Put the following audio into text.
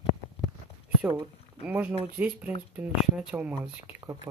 Все, вот можно вот здесь, в принципе, начинать алмазики копать.